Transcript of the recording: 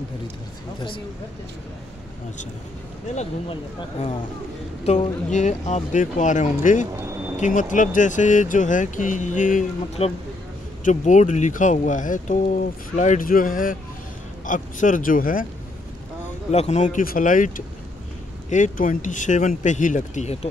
इधर इधर से, इधर से। अच्छा हाँ, तो ये आप देख पा रहे होंगे कि मतलब जैसे ये जो है कि ये मतलब जो बोर्ड लिखा हुआ है, तो फ्लाइट जो है अक्सर जो है लखनऊ की फ़्लाइट A27 पे ही लगती है। तो।